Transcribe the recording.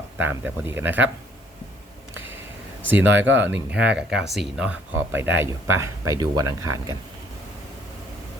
ตามแต่พอดีกันนะครับ สีน้อยก็ 15 กับ 94 เนาะพอไปได้อยู่ป่ะไปดูวันอังคารกัน